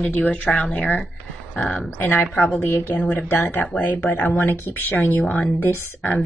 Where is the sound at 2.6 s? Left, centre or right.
Left.